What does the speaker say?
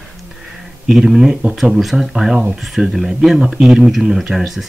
20-ni 30-a vursaz aya 600 söz demək. Deyək lap 20 gün öyrənirsiniz.